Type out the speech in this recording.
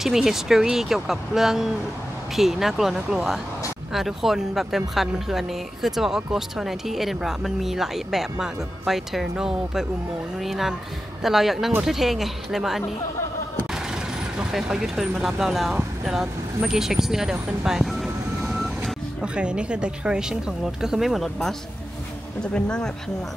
ที่มี history เกี่ยวกับเรื่องผีน่ากลัวน่ากลัว อ่ะทุกคนแบบเต็มคันมันคืออันนี้ คือจะบอกว่า Ghost Tour ในที่เอดินบะระมันมีหลายแบบมากแบบไป tunnel ไปอุโมงค์นู่นนี่นั่น แต่เราอยากนั่งรถเท่ๆไง เลยมาอันนี้ โอเคเขายูเทิร์นมารับเราแล้ว เดี๋ยวเราเมื่อกี้เช็คชื่อแล้วเดี๋ยวขึ้นไป โอเค นี่คือ decoration ของรถก็คือไม่เหมือนรถบัส มันจะเป็นนั่งแบบหันหลัง